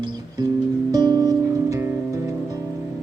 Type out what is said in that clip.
(no speech)